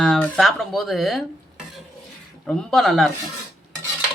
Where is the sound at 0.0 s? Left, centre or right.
Centre.